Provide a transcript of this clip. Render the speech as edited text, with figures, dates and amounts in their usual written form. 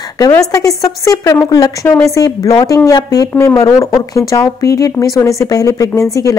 गर्भावस्था के सबसे प्रमुख लक्षणों में से ब्लॉटिंग या पेट में मरोड़ और खिंचाव पीरियड मिस होने से पहले प्रेगनेंसी के।